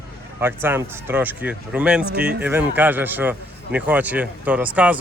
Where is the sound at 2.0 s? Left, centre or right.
Right.